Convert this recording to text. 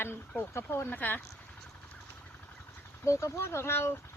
ปลูกข้าวโพดนะคะ ปลูกข้าวโพดของเรา